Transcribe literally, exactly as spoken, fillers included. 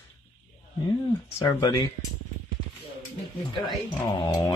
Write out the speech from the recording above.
Yeah, it's our buddy. Make me cry. Oh.